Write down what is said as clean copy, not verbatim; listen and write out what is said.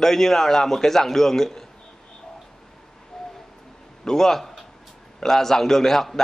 Đây như là một cái giảng đường ấy. Đúng rồi, là giảng đường đại học.